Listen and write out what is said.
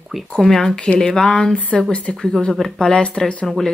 Qui. Come anche le Vans, queste qui che uso per palestra, che sono quelle.